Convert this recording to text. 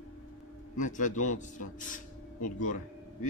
Не, това е долната страна. Отгоре.